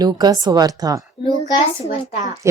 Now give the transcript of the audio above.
లూకా సువార్త. లూకా సువార్త.